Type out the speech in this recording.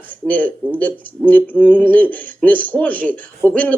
Не схожі, повинно.